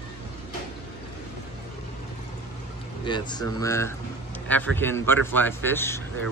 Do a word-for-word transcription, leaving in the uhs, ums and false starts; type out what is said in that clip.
We got some uh, African butterfly fish. They're